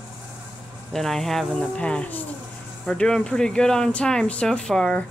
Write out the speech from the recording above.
than I have in the past. We're doing pretty good on time so far.